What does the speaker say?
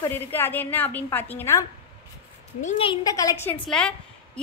இருக்குது. அது என்ன அப்படின்னு பார்த்தீங்கன்னா, நீங்கள் இந்த கலெக்ஷன்ஸில்